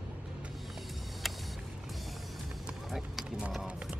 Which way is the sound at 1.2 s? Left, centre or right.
Centre.